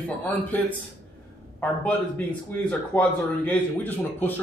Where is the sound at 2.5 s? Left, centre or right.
Centre.